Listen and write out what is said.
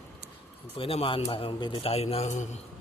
Siyempre naman, mayroon bili tayo ng